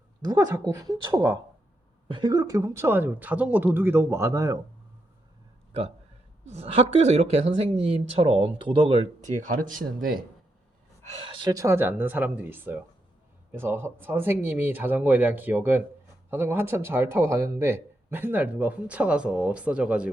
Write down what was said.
누가 자꾸 훔쳐가. 왜 그렇게 훔쳐가지고 자전거 도둑이 너무 많아요. 그러니까 학교에서 이렇게 선생님처럼 도덕을 되게 가르치는데 실천하지 않는 사람들이 있어요. 그래서 선생님이 자전거에 대한 기억은 자전거 한참 잘 타고 다녔는데 맨날 누가 훔쳐가서 없어져가지고.